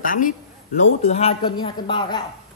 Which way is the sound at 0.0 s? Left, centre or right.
Left.